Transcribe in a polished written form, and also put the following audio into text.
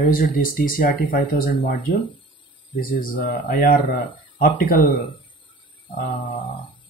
I used this TCRT 5000 module. This is IR optical.